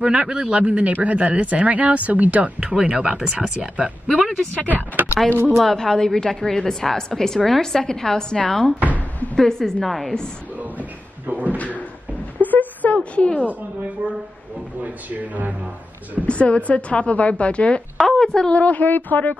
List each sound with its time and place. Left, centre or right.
0.0 s a man's voice: right
2.6 s a man's voice: right
4.6 s speech: right
5.3 s speech: right
5.6 s a woman's voice: centre
9.8 s a woman's voice: centre
10.6 s a sound: right
11.5 s speech: left
12.4 s a sound: left
12.9 s speech: left
14.8 s speech: right
16.3 s speech: left
18.0 s speech: centre
18.5 s speech: left